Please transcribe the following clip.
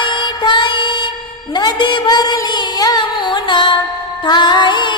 ठाई नदी भरली यमुना, ठाई.